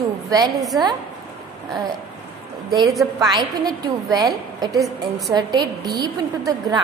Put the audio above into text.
Tube well is there is a pipe in a tube well. It is inserted deep into the ground.